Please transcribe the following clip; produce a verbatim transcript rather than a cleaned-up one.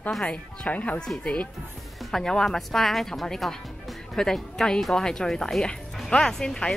都係搶購廁紙。朋友話 must buy item 啊，呢個佢哋計過係最抵嘅。嗰日先睇。